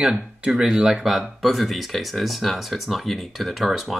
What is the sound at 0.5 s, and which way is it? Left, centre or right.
Speech, centre.